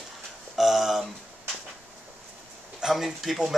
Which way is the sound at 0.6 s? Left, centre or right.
Centre.